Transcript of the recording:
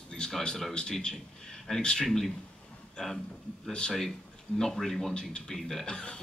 These guys that I was teaching, and extremely, let's say, not really wanting to be there.